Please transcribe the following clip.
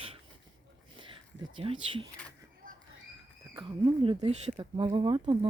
Дитячий. Така, ну, людей ще так маловато, но.